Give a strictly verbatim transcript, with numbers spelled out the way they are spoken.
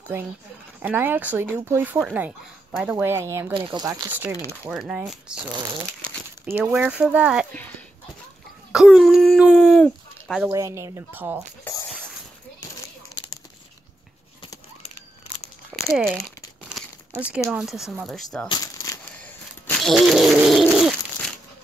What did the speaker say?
Thing. And I actually do play Fortnite. By the way, I am going to go back to streaming Fortnite, so be aware for that. Carlino! By the way, I named him Paul. Okay, let's get on to some other stuff.